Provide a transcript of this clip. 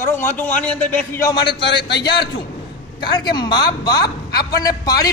કરો, વાંધો હું આની અંદર બેસી જવા માટે તૈયાર છું, કારણ કે મા બાપ આપણને પાડી.